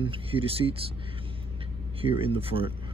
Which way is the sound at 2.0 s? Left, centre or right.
Centre.